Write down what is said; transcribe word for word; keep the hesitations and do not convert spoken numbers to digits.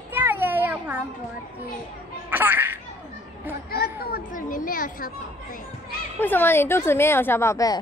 这也有黄脖子。我这个肚子里面有小宝贝。为什么你肚子里面有小宝贝？